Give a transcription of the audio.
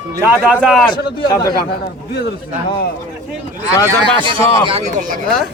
7000, 6500।